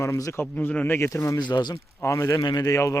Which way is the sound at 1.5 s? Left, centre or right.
Left.